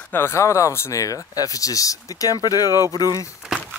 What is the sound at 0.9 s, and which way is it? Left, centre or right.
Speech, left.